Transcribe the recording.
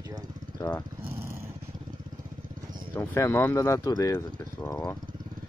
Tá. Isso é um fenômeno da natureza, pessoal, ó.